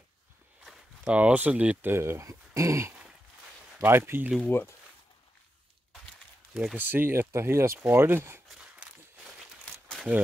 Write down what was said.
Der er også lidt vejpileurt. Jeg kan se, at der her er sprøjtet.